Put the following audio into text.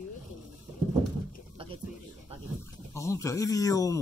バケツ入れてバケツ。あ、本当や、エビをも。